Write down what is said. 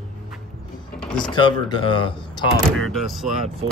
This covered top here does slide forward.